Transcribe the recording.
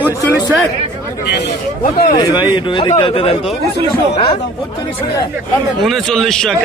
3900। ভাই একটু এদিক দেন তো। 3900।